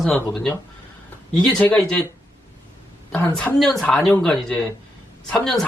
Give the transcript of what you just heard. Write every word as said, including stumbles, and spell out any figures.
상승하거든요. 이게 제가 이제 한 삼 년 사 년간 이제 삼 년.